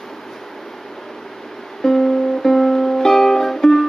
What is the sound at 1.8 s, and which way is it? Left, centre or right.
Music, centre.